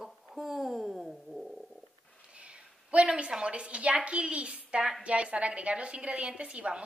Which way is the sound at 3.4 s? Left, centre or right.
Right.